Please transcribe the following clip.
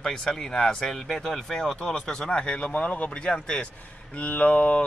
Salinas, el Beto el Feo, todos los personajes, los monólogos brillantes, los